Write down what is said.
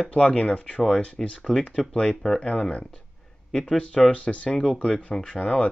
Plugin of choice is Click to Play per Element. It restores the single-click functionality.